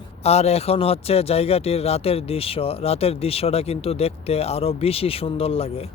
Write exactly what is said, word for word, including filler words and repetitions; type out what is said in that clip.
আর এখন হচ্ছে জায়গাটির রাতের দৃশ্য। রাতের দৃশ্যটা কিন্তু দেখতে আরো বেশি সুন্দর লাগে।